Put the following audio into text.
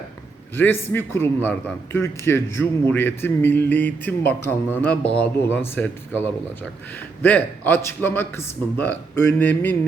Resmi kurumlardan Türkiye Cumhuriyeti Milli Eğitim Bakanlığı'na bağlı olan sertifikalar olacak. Ve açıklama kısmında önemi